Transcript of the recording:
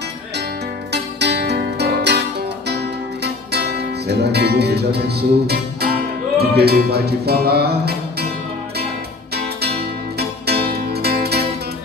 Será que você já pensou no que ele vai te falar?